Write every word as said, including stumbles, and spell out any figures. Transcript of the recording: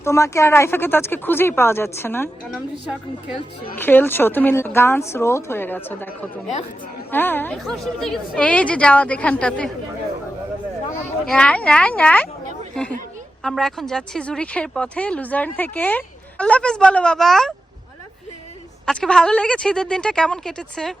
তোমাকে আর রাইফাকে তো আজকে খুঁজেই পাওয়া যাচ্ছে না। কারণ আমি সারাক্ষণ খেলছি। খেলছো তুমি, গান রোদ হয়ে গেছো দেখো তুমি। হ্যাঁ, এই যে যাওয়া এখানটাতে। আয়, আয়, আয়। আমরা এখন যাচ্ছি জুরিখের পথে লুজার্ন থেকে। আল্লাহ হাফেজ বলো বাবা। আজকে ভালো লেগেছে? ঈদের দিনটা কেমন কেটেছে?